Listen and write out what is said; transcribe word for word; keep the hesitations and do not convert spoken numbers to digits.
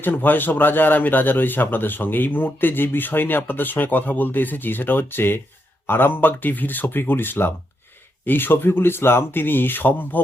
Voice of রাজা, আর আমি রাজা রয়েছে আপনাদের সঙ্গে। এই মুহূর্তে যে বিষয় নিয়ে আপনাদের সঙ্গে কথা বলতে এসেছি সেটা হচ্ছে আরামবাগ টিভির শফিকুল ইসলাম। এই শফিকুল ইসলাম তিনি সম্ভব।